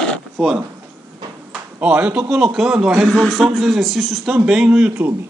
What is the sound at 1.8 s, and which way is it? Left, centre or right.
A man's voice, centre.